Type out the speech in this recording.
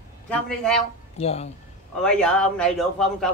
Sao không đi theo? Dạ. Bây giờ ông này được phong tao.